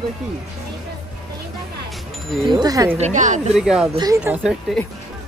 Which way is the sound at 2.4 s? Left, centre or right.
Centre.